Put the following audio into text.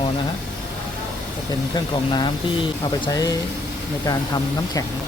นะฮะ จะเป็นเครื่องกรองน้ำที่เอาไปใช้ในการทำน้ำแข็ง